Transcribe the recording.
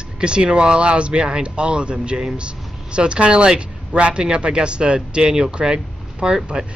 Casino Royale is behind all of them, James. So it's kind of like wrapping up, I guess, the Daniel Craig part, but